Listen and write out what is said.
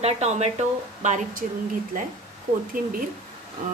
Tomato बारीक चिरून घेतलाय, कोथिंबीर.